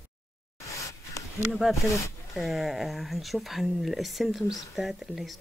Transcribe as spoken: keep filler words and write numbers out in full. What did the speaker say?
هنا بقى ابتدت آه، هنشوف هن ال symptoms بتاعت.